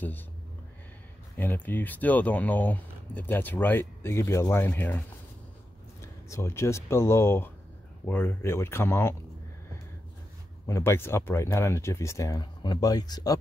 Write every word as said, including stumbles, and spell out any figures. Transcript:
And if you still don't know if that's right, they give you a line here. So just below where it would come out when the bike's upright, not on the Jiffy stand. When the bike's up.